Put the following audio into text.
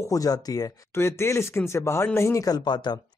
हो जाती है, तो ये तेल स्किन से बाहर नहीं निकल पाता।